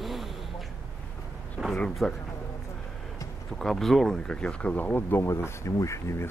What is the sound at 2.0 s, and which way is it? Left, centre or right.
Speech, centre.